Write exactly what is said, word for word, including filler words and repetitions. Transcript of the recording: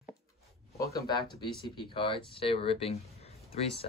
Welcome back to B C P Cards. Today we're ripping three sets.